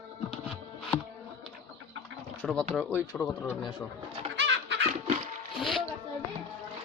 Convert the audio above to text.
ছোট পাত্র, ওই ছোট পাত্রটা নিয়ে আসো।